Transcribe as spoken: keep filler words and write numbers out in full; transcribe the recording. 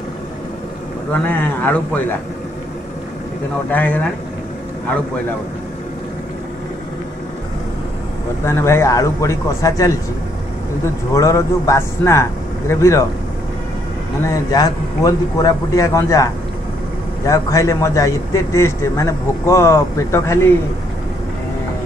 ବର୍ତ୍ତମାନ ଆଳୁ ପଇଲା, ଚିକେନ ଅଟା ହେଇଗଲାଣି, ଆଳୁ ପଇଲା। ବର୍ତ୍ତମାନ ବର୍ତ୍ତମାନ ଭାଇ ଆଳୁ ପଡ଼ି କଷା ଚାଲିଛି, କିନ୍ତୁ ଝୋଳର ଯେଉଁ ବାସ୍ନା ଗ୍ରେଭିର, ମାନେ ଯାହାକୁ କୁହନ୍ତି କୋରାପୁଟିଆ ଗଞ୍ଜା, ଯାହାକୁ ଖାଇଲେ ମଜା, ଏତେ ଟେଷ୍ଟ, ମାନେ ଭୋକ ପେଟ ଖାଲି।